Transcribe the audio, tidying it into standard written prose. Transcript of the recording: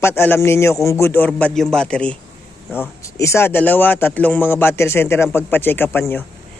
Dapat alam ninyo kung good or bad yung battery. No? Isa, dalawa, tatlong mga battery center ang pagpa-check upan nyo.